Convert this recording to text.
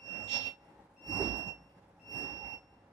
(no speech)